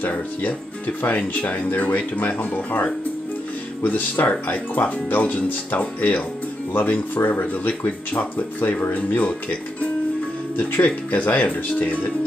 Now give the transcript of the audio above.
Stars yet to fineshine their way to my humble heart. With a start, I quaffed Belgian stout ale, loving forever the liquid chocolate flavor and mule kick. The trick, as I understand it,